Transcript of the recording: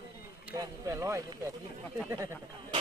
แผ่น 800 หรือ 80